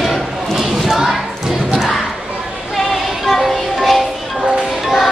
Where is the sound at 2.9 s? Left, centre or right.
Centre.